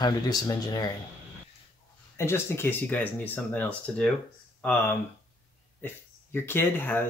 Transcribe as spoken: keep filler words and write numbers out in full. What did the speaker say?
Time to do some engineering. And just in case you guys need something else to do, um, if your kid has